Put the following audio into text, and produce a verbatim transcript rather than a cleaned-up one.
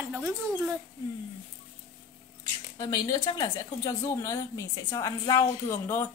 Đóng zoom thôi. Ừ. Thôi mấy nữa chắc là sẽ không cho zoom nữa, mình sẽ cho ăn rau thường thôi.